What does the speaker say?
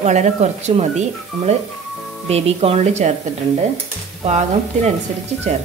വളരെ കുറച്ച് മതി. നമ്മൾ ബേബി കോണിൽ ചേർത്തിട്ടുണ്ട്. പാകത്തിനനുസരിച്ച് ചേർക്കാം.